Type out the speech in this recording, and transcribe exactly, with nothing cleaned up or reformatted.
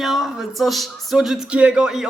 Coś słodziutkiego i.